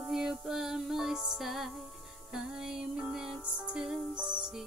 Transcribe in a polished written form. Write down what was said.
Here by my side, I'm in ecstasy.